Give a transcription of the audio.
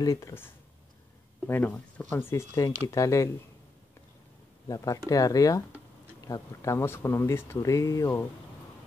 Litros. Bueno, esto consiste en quitarle la parte de arriba, la cortamos con un bisturí o